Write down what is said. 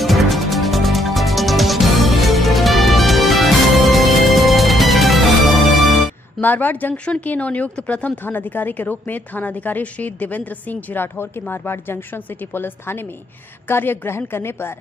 Marwar junction के नवनियुक्त प्रथम थानाधिकारी के रूप में थानाधिकारी श्री देवेंद्र सिंह जी राठौर के मारवाड़ junction city police थाने में कार्य ग्रहण करने पर।